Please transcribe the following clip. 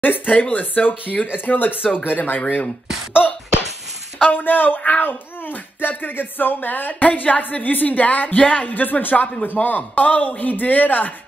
This table is so cute. It's gonna look so good in my room. Oh! Oh no, ow! Dad's gonna get so mad. Hey Jackson, have you seen Dad? Yeah, he just went shopping with Mom. Oh, he did?